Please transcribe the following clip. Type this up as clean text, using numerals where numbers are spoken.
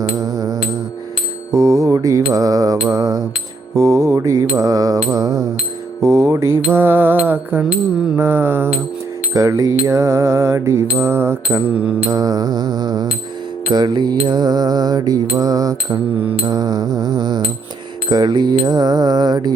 ഓടിവാവാ ഓടിവാവാ ഓടിവാ കണ്ണാ, കളിയാടിവാ കണ്ണാ, കളിയാടിവാ കണ്ണാ, കളിയാടി.